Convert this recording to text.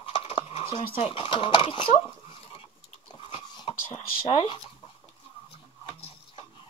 Ćemo staviti torbicu. Češalj.